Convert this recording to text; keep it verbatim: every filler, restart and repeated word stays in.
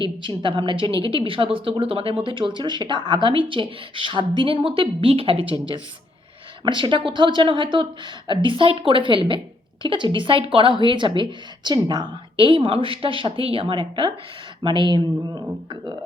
চিন্তাভাবনা, যে নেগেটিভ বিষয়বস্তুগুলো তোমাদের মধ্যে চলছিল, সেটা আগামী যে সাত দিনের মধ্যে big heavy changes, মানে সেটা কোথাও যেন হয়তো ডিসাইড করে ফেলবে, ঠিক আছে? ডিসাইড করা হয়ে যাবে যে না, এই মানুষটার সাথেই আমার একটা মানে।